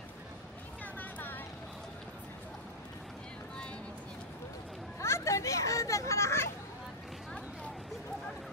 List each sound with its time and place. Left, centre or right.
0.9 s vehicle: left
5.0 s children playing: left